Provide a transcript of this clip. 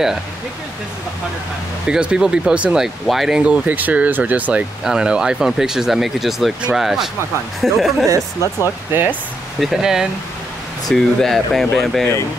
In pictures, this is 100 times better. Because people be posting wide angle pictures or just like, I don't know, iPhone pictures that make it just look trash. Come on, come on, come on. Go from this, let's look, this, and then to that, bam, bam, bam.